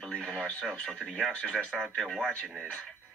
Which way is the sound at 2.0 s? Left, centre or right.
Centre.